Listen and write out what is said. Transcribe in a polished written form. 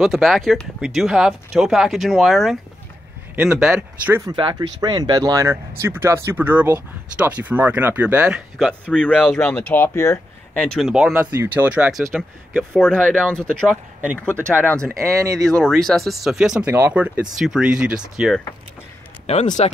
At the back here, we do have tow package and wiring in the bed, straight from factory, spray and bed liner, super tough, super durable, stops you from marking up your bed. You've got three rails around the top here and two in the bottom. That's the UtiliTrak system. You get four tie downs with the truck, and you can put the tie downs in any of these little recesses. So if you have something awkward, it's super easy to secure. Now in the second